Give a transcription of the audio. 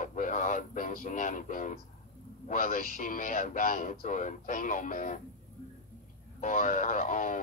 With her husband's shenanigans, whether she may have gotten into an entanglement or her own.